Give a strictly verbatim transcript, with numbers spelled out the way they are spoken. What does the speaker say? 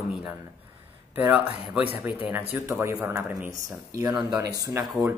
Milan. Però eh, voi sapete, innanzitutto voglio fare una premessa. Io non do nessuna colpa.